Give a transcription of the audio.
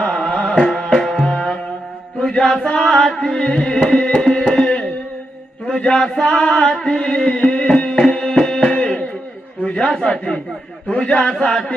तुझ्यासाठी, तुझ्यासाठी, तुझ्यासाठी, तुझ्यासाठी.